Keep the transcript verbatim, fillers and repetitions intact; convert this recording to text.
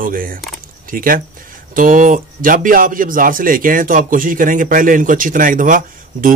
हो गए हैं। ठीक है, तो जब भी आप ये बाज़ार से लेके आएँ तो आप कोशिश करें कि पहले इनको अच्छी तरह एक दफ़ा।